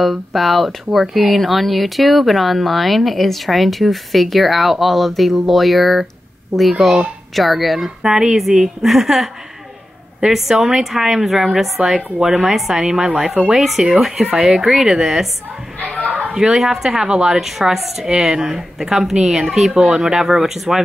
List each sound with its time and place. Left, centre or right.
0.0 s a woman's voice: centre
16.0 s a sound: right
16.3 s a woman's voice: centre